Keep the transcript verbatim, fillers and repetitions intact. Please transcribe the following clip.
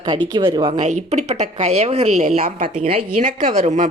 கடிக்கு வருவாங்க. இப்படிப்பட்ட கயவர்கள் எல்லாம் பார்த்தீங்கன்னா இணக்க வரும்.